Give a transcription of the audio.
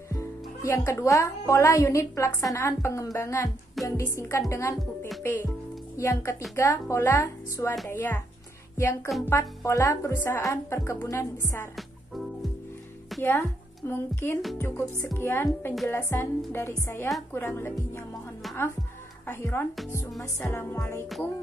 Yang kedua, pola unit pelaksanaan pengembangan yang disingkat dengan UPP. Yang ketiga, pola swadaya. Yang keempat, pola perusahaan perkebunan besar. Ya, mungkin cukup sekian penjelasan dari saya, kurang lebihnya mohon maaf. Akhiran, wassalamualaikum.